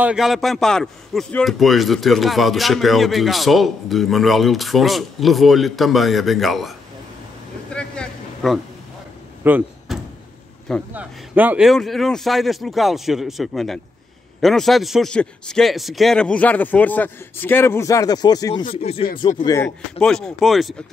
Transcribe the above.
Bengala para Amparo. O senhor... Depois de ter levado o chapéu de sol de Manuel Ildefonso, levou-lhe também a bengala. Pronto. Pronto. Pronto. Não, eu não saio deste local, senhor Comandante. Eu não saio do senhor se quer abusar da força, se quer abusar da força e do seu poder. Pois.